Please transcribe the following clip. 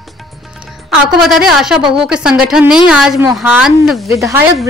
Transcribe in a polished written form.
आपको बता दें, आशा बहुओं के संगठन ने आज मोहान विधायक।